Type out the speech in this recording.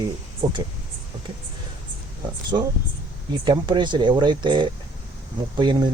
Okay. So ఈ temperature ఎవరైతే 38.